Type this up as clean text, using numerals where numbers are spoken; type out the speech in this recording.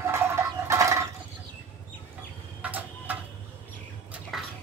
(no speech)